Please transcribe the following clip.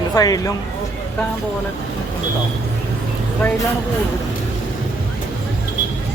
സൈഡിലും ഇഷ്ടം പോലെ നിൽക്കുന്നുണ്ട് കേട്ടോ. സൈഡിലാണ് കൂടുതലും.